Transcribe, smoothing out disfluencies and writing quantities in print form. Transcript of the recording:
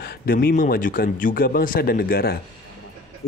demi memajukan juga bangsa dan negara.